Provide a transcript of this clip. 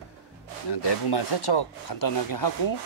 그냥 내부만 세척 간단하게 하고.